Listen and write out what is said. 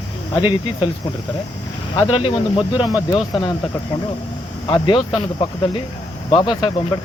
ಅದೇ ರೀತಿ ಸಲ್ಲಿಸ್ಕೊಂಡಿರ್ತಾರೆ. ಅದರಲ್ಲಿ ಒಂದು ಮದ್ದೂರಮ್ಮ ದೇವಸ್ಥಾನ ಅಂತ ಕಟ್ಕೊಂಡು ಆ ದೇವಸ್ಥಾನದ ಪಕ್ಕದಲ್ಲಿ ಬಾಬಾ ಸಾಹೇಬ್ ಅಂಬೇಡ್ಕರ್.